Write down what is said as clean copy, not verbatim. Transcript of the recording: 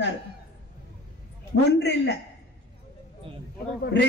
ஒன்று இல்ல.